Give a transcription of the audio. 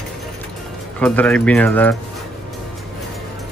Ka dir'î bîne der.